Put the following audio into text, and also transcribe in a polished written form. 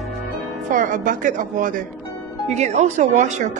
For a bucket of water. You can also wash your